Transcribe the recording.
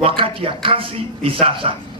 Wakati ya kazi ni sasa.